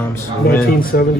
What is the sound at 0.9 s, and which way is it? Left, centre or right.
Speech, left.